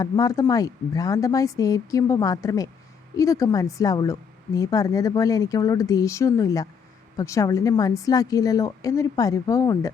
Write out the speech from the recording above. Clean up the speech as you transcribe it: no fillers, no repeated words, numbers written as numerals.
ആത്മാർത്ഥമായി ഭ്രാന്തമായി സ്നേഹിക്കുമ്പോൾ മാത്രമേ ഇതൊക്കെ മനസ്സിലാവുള്ളൂ. നീ പറഞ്ഞതുപോലെ എനിക്ക് അവളോട് ദേഷ്യമൊന്നുമില്ല. പക്ഷെ അവളെന്നെ മനസ്സിലാക്കിയില്ലല്ലോ എന്നൊരു പരിഭവമുണ്ട്.